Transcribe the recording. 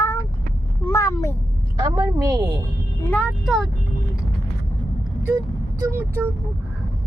মামি। আমার মেয়ে। না তো, তুমি।